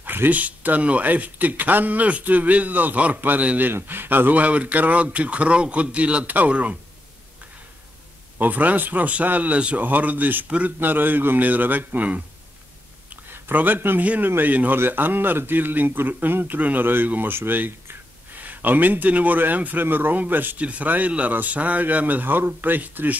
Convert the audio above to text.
Hristi hann og æpti: Kannastu við þá, þorparinn þinn, að þú hefur grátið krókódílatárum? Og Frans frá Sales horfði spurnaraugum niður að veggnum. Frá veggnum hinum megin horfði annar dýrlingur undrunaraugum á Svejk. Á myndinni voru ennfremur rómverskir þrælar að saga með hárbreyttri.